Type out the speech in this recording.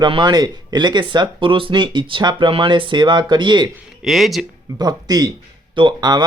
પ્રમાણે, એટલે કે સત્પુરુષની ઈચ્છા પ્રમાણે સેવા કરીએ એ જ ભક્તિ. તો આવા.